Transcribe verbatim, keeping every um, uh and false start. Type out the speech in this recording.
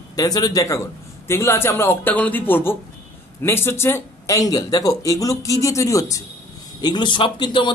Ten sided decagon. তো এগুলো আছে, আমরা অক্টাগন দিয়ে পড়বো। নেক্সট হচ্ছে অ্যাঙ্গেল। দেখো, এগুলো কি দিয়ে তৈরি হচ্ছে? এগুলো সব কিন্তু আমাদের।